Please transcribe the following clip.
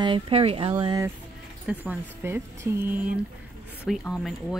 Perry Ellis. This one's 15. Sweet almond oil.